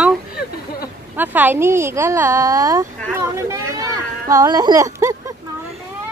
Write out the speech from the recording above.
มาขายนี่อีกแล้วเหรอ เหมาเลยแม่ เหมาเลยเหรอ เหมาเลยแม่